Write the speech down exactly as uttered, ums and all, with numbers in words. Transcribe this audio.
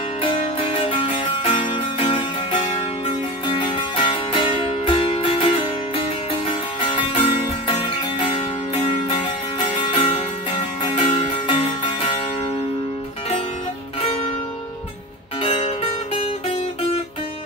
(no speech)